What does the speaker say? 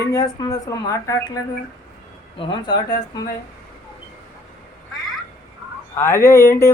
ఏం చేస్తుంది అసలు? మాట్లాడట్లేదు, మొహం చాటేస్తుంది. అవే ఏంటి?